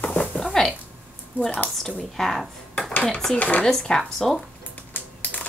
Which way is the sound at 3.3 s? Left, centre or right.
Left.